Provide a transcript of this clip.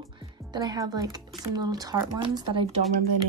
Then I have like some little Tarte ones that I don't remember the name.